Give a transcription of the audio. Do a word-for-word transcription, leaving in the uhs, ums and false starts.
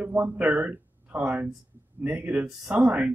One third times negative sine.